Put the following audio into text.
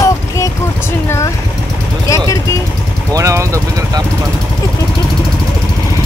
Okay కూర్చున్నా. ఎక్కడికి? Phone అవ్వాలి.